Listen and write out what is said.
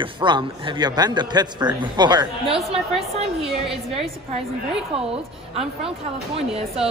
From? Have you been to Pittsburgh before? No, it's my first time here. It's very surprising, very cold. I'm from California, so.